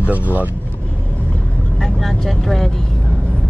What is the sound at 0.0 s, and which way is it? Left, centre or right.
Speech, right.